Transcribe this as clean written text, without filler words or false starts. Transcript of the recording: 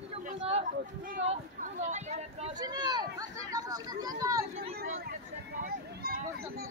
Dziewczyny! Marcelka, musimy biegać!